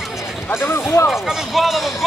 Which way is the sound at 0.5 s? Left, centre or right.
Left.